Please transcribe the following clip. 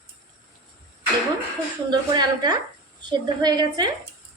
দেখুন খুব সুন্দর করে আলুটা সেদ্ধ হয়ে গেছে।